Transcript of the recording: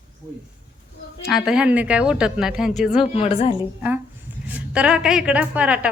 आता ह्यांनी काय उठत नाही, ह्यांची झोपमोड झाली. हा, तर हा काय इकडं पराठा.